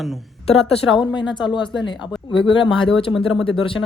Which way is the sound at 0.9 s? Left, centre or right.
Centre.